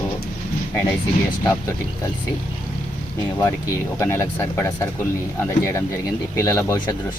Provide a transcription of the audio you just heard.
And ICDS staff తోటి కలిసి వారికి ఒక నెలకు సరిపడా సరుకుల్ని అందజేయడం జరిగింది. పిల్లల భవిష్యత్ దృష్ట్యా.